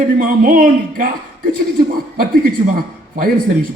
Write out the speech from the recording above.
பேபிமா Monica கிச்சு கிச்சுமா பத்தி கிச்சுமா fire service.